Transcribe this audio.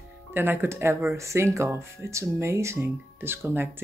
than I could ever think of. It's amazing, this connecting.